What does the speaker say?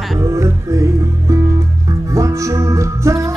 Watching the time.